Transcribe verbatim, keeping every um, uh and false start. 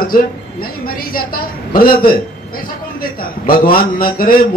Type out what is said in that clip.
नहीं, मर ही जाता। मर जाते। पैसा कौन देता? भगवान न करे।